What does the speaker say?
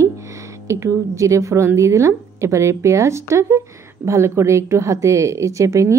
একটু জিরে ফোড়ন দিয়ে দিলাম। এবারে পেঁয়াজটাকে ভালো করে একটু হাতে চেপে নিয়ে।